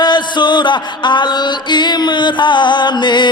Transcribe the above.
সূরা আল ইমরানে।